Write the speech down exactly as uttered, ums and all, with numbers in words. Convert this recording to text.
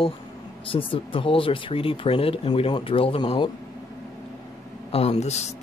Since the, the holes are three D printed and we don't drill them out, um, this